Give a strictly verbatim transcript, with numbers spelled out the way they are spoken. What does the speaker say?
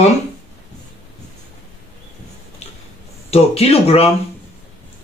To kilogram.